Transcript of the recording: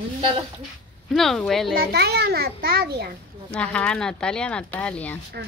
No huele. Natalia, Natalia. Ajá, Natalia, Natalia.